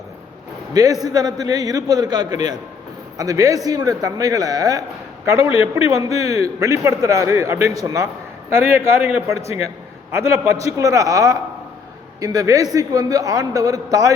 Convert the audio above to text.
வேசித்தனத்திலே இருப்பதற்காக கிடையாது. அந்த வேசியினுடைய தன்மைகளை கடவுள் எப்படி வந்து வெளிப்படுத்துறாரு அப்படின்னு சொன்னா, நிறைய காரியங்களை படிச்சிங்க. அதுல பர்டிகுலரா இந்த வேசிக்கு வந்து ஆண்டவர் தாய்.